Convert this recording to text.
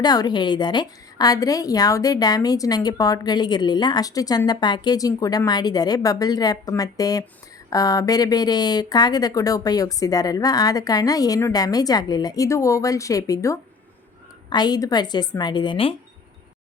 ಅವರು ಹೇಳಿದ್ದಾರೆ. ಆದರೆ ಯಾವುದೇ ಡ್ಯಾಮೇಜ್ ನನಗೆ ಪಾಟ್ಗಳಿಗಿರಲಿಲ್ಲ. ಅಷ್ಟು ಚಂದ ಪ್ಯಾಕೇಜಿಂಗ್ ಕೂಡ ಮಾಡಿದ್ದಾರೆ. ಬಬಲ್ ರ್ಯಾಪ್ ಮತ್ತು ಬೇರೆ ಬೇರೆ ಕಾಗದ ಕೂಡ ಉಪಯೋಗಿಸಿದಾರಲ್ವ, ಆದ ಕಾರಣ ಏನೂ ಡ್ಯಾಮೇಜ್ ಆಗಲಿಲ್ಲ. ಇದು ಓವಲ್ ಶೇಪ್ ಇದ್ದು 5 ಪರ್ಚೇಸ್ ಮಾಡಿದ್ದೇನೆ.